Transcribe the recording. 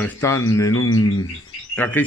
Están en un... Aquí.